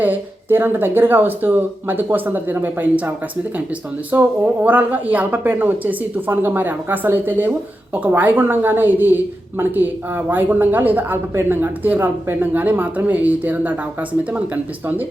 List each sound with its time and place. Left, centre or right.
0.0 s speech: right
4.1 s speech: right